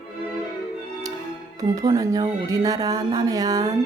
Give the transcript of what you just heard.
분포는요, 우리나라 남해안,